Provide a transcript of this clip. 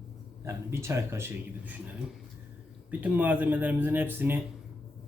Yani bir çay kaşığı gibi düşünelim. Bütün malzemelerimizin hepsini